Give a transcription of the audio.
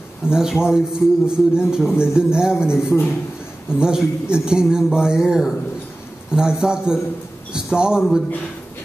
And that's why we flew the food into them. They didn't have any food unless it came in by air. And I thought that Stalin would